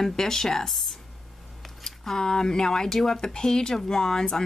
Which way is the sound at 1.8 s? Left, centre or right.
Centre.